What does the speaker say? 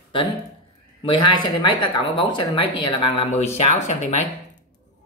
Tính 12 cm ta cộng với 4 cm như vậy là bằng là 16 cm.